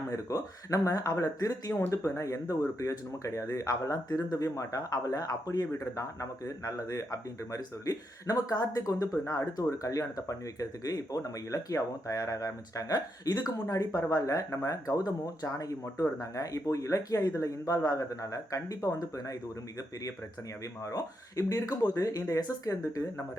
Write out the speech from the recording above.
இருக்கும். நம்ம அவள திருத்தியும் வந்து பார்த்தீங்கன்னா எந்த ஒரு பிரயோஜனமும் கிடையாது. அவள்லாம் திருந்தவே மாட்டா. அவள அப்படியே விடுறது தான் நமக்கு நல்லது அப்படின்ற மாரி சொல்லி, நம்ம கார்த்திக் வந்து பார்த்தீங்கன்னா அடுத்து ஒரு கல்யாணத்த பண்ணி வைக்கிறதுக்கு இப்போ நம்ம இலக்கியாவும் தயாராக ஆரம்பிச்சுட்டாங்க. இதுக்கு முன்னாடி பரவால்ல, நம்ம கௌதமும் ஜானகி மட்டும் இருந்தாங்க. இப்போ இலக்கியா இதுல இன்வால்வ் ஆகுறதுனால கண்டிப்பா வந்து பார்த்தீங்கன்னா இது ஒரு மிகப்பெரிய பிரச்சனையாவே மாறும். இப்படி இருக்கும்போது இந்த எஸ்எஸ்கே இருந்துட்டு நம்ம